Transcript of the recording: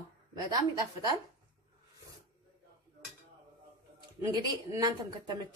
በጣም ይጣፍጣል። እንግዲህ እናንተም ከተመ